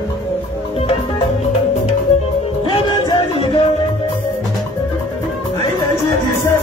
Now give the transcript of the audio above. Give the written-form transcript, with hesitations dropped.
Gọọmenti enyigo. Anyị na-eji.